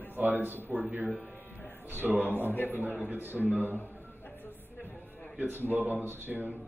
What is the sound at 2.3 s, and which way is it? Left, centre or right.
Speech, left.